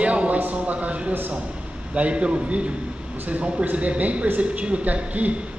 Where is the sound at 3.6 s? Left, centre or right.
Right.